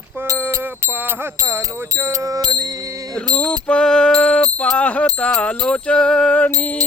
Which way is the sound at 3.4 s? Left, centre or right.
Left.